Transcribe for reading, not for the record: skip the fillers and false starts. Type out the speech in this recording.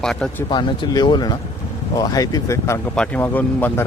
पाटाचे पाण्याचे लेवल आहे ना आहे तीच आहे, कारण का पाठीमागून बंधाऱ्यात.